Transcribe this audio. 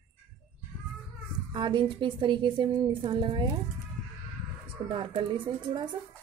आधे इंच पे इस तरीके से हमने निशान लगाया है। इसको डार्क कर लेते हैं थोड़ा सा।